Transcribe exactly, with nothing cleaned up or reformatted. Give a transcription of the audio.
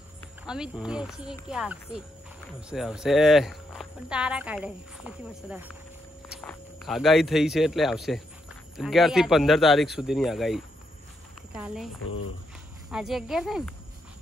અમિત કહે છે કે આવશે. આવશે આવશે. પણ તારા કાઢે નથી વરસાદ આવશે. આગાહી થઈ છે એટલે આવશે. અગિયાર થી પંદર તારીખ સુધીની આગાહી. કાલે આજે અગિયાર થાય ને.